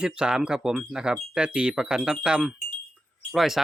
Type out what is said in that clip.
33 ครับผมนะครับ แต่ตีประกันต่ำๆ